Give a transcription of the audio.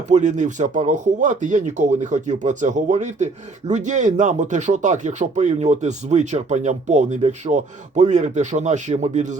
Полінився порахувати, я ніколи не хотів про це говорити. Людей нам, от що так, якщо порівнювати з вичерпанням повним, якщо повірити, що наші мобілізаційні